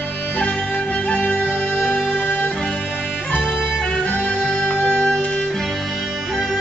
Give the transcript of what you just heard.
(no speech)